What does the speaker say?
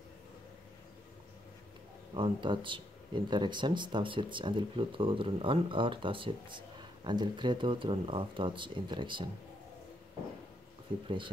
On touch interactions, tap switch until blue to turn on or tap switch until gray to turn off touch interaction. Vibration.